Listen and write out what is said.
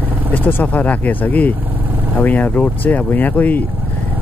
यस्तो सफा राखेको छ कि अब यहाँ रोड चाहिँ अब यहाँकै।